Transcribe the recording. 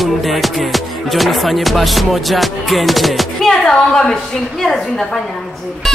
Ndege njo nifanye bash moja genje. Mimi hata wangu ameshinda. Mimi hata sijui nitafanya aje.